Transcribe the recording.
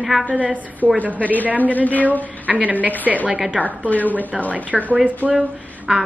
Half of this for the hoodie that I'm gonna do. I'm gonna mix it like a dark blue with the like turquoise blue.